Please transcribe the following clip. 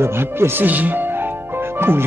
ပါပျက်စီးရင်ကို